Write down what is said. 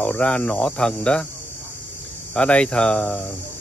Ra nỏ thần đó. Ở đây thờ.